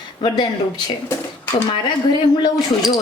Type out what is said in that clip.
વરદાનરૂપ છે. તો મારા ઘરે હું લઉં છું, જો.